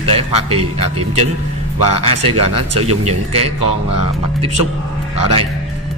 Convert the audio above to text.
Tế Hoa Kỳ kiểm chứng. Và ACG nó sử dụng những cái con mạch tiếp xúc ở đây.